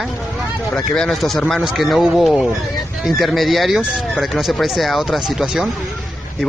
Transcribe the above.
Para que vean nuestros hermanos que no hubo intermediarios, para que no se preste a otra situación. Y